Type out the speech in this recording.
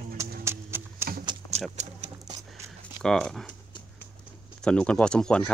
ครับ ก็สนุกกันพอสมควรครับ